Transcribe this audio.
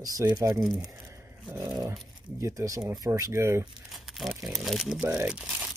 Let's see if I can get this on the first go. I can't even open the bag.